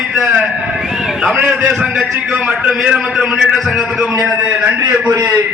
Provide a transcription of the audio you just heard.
தமிழர் தேசம் கட்சிக்கும் மற்றும் வீரமுத்திர முன்னேற்ற சங்கத்துக்கும் எனது நன்றியை கூறி.